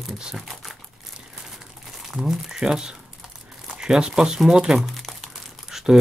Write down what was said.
Ну, сейчас посмотрим, что